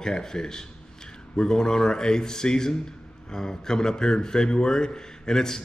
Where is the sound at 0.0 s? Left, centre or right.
Left.